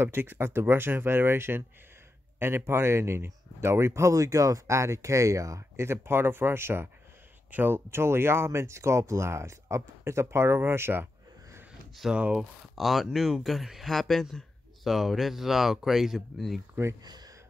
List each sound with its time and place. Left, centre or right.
0.0 s speech: right
12.2 s speech: centre
12.7 s speech: centre
17.0 s speech: right